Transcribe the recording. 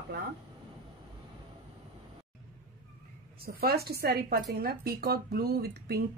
பார்க்கலாம். So first saree பார்த்தீங்கன்னா peacock blue with pink.